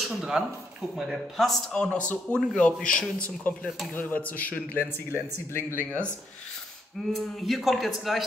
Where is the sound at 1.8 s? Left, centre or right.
Centre.